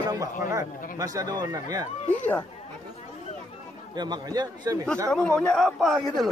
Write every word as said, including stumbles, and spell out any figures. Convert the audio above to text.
Wewenang Bapak kan? Masih ada wewenangnya. Iya. Ya makanya saya minta. Terus kamu maunya apa gitu loh?